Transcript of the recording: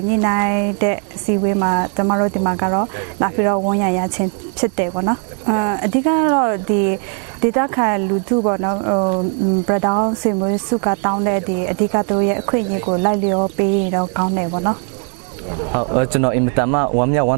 ညှိနှိုင်းတဲ့အစည်းအဝေးမှာ ကျမတို့ဒီမှာကတော့ လာပြီးတော့ ဝန်းရံရခြင်းဖြစ်တယ်ပေါ့နော်။ အဓိကတော့ ဒီဒေသခံလူထုပေါ့နော်၊ ပရတောင်းဆွေမျိုးစုကတောင်းတဲ့ ဒီအဓိကသူတို့ရဲ့အခွင့်အရေးကို လိုက်လျောပေးရင်တော့ ကောင်းတယ်ပေါ့နော်။ ဟုတ်၊ ကျွန်တော် အင်မတန်မှ ဝမ်းမြောက်ဝမ်း